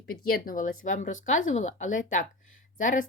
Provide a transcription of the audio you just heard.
Під'єднувалась, вам розказувала, але так, зараз.